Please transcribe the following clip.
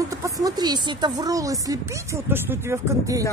Ну ты посмотри, если это в роллы слепить, вот то, что у тебя в контейнере.